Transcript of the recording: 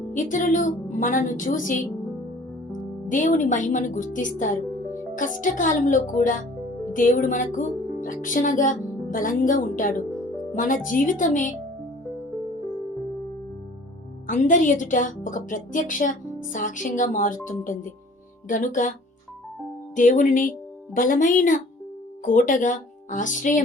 ఇతరులు మనను చూసి దేవుని మహిమను గుర్తిస్తారు. కష్టకాలంలో కూడా దేవుడు మనకు రక్షణగా బలంగా ఉంటాడు. మన జీవితమే అందరి ఎదుట ఒక ప్రత్యక్ష సాక్ష్యంగా మారుతుంటుంది. గనుక దేవునిని బలమైన కోటగా, ఆశ్రయం.